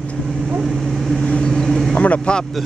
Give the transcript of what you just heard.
I'm gonna pop the